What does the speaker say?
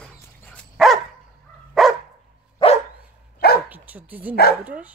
Taky čo, ty si nebudeš?